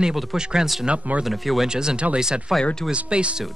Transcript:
Able to push Cranston up more than a few inches until they set fire to his spacesuit.